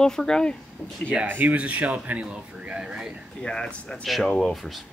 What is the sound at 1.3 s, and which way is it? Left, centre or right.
Speech, right.